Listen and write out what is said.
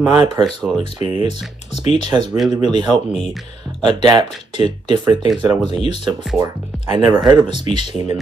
My personal experience, speech has really, really helped me adapt to different things that I wasn't used to before. I never heard of a speech team in